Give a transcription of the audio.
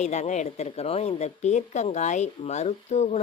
தாங்க எடுத்திருக்கிறோம். இந்த பீர்க்கங்காய் மருத்துவ குணம்.